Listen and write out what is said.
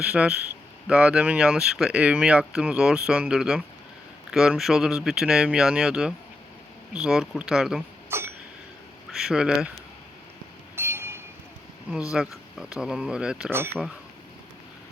Arkadaşlar, daha demin yanlışlıkla evimi yaktım, zor söndürdüm. Görmüş olduğunuz bütün evim yanıyordu. Zor kurtardım. Şöyle mızrak atalım böyle etrafa.